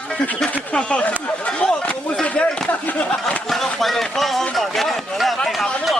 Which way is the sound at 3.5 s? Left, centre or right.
Centre.